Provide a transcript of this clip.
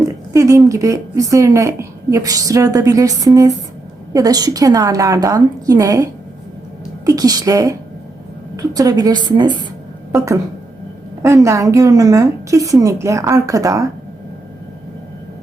Dediğim gibi üzerine yapıştırabilirsiniz ya da şu kenarlardan yine dikişle tutturabilirsiniz. Bakın, önden görünümü kesinlikle arkada.